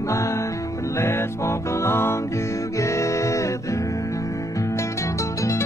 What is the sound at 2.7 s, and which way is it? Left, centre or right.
Music, left.